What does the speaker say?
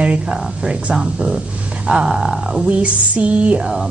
America, for example, we see